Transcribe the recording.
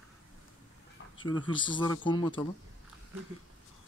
Şöyle hırsızlara konum atalım.